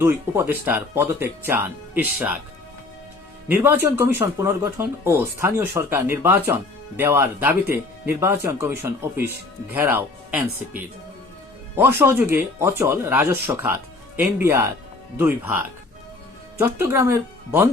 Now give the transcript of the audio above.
দুই উপদেষ্টার পদত্যাগ চান ইশরাক। নির্বাচন কমিশন পুনর্গঠন ও স্থানীয় সরকার নির্বাচন দেওয়ার দাবিতে নির্বাচন কমিশন অফিস ঘেরাও এনসিপির। অসহযোগে অচল রাজস্ব খাত, এনবিআর দুই ভাগ। চট্টগ্রামের।